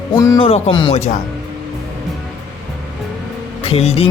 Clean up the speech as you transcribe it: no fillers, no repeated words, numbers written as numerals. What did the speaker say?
অন্যরকম মজা। ফিল্ডিং।